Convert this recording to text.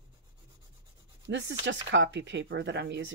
This is just copy paper that I'm using.